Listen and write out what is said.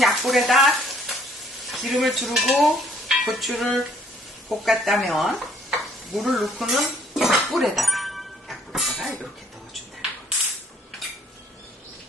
약불에다 기름을 두르고 고추를 볶았다면 물을 넣고는 약불에다가 이렇게 넣어준다는 거.